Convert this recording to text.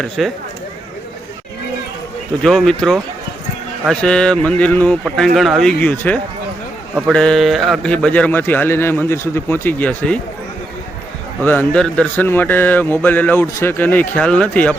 છે. તો જો મિત્રો, આ છે મંદિરનું પટાંગણ આવી ગયું છે. આપણે આ કઈ બજારમાંથી હાલીને મંદિર સુધી પહોંચી ગયા છે. હવે અંદર દર્શન માટે મોબાઈલ એલાઉડ છે કે નહીં ખ્યાલ નથી.